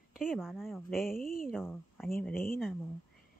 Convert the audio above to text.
되게 많아요. 레이저 아니면 레이나 뭐.